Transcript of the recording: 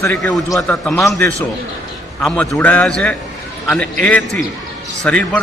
તરીકે ઉજવાતા તમામ દેશો આમાં જોડાયા છે અને એથી શરીર પર.